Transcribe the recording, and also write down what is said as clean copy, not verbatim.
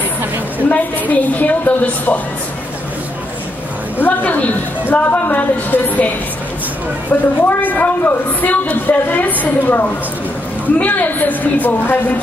Meant being killed on the spot. Luckily, Laba managed to escape. But the war in Congo is still the deadliest in the world. Millions of people have been